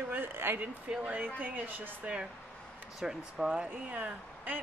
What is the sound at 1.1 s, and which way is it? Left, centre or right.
A woman's voice, right.